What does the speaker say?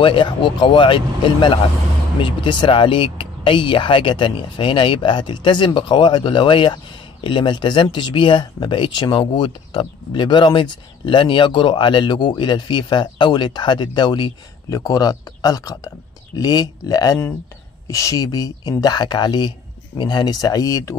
لوائح وقواعد الملعب، مش بتسرع عليك أي حاجة تانية. فهنا يبقى هتلتزم بقواعد ولوائح، اللي ما التزمتش بيها ما بقتش موجود. طب لبيراميدز لن يجرؤ على اللجوء إلى الفيفا أو الاتحاد الدولي لكرة القدم. ليه؟ لأن الشيبي اندحك عليه من هاني سعيد.